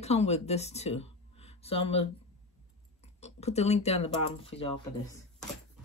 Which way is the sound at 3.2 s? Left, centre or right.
Centre.